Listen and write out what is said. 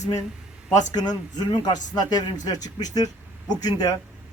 Baskının, zulmün karşısına devrimciler çıkmıştır. Bugün de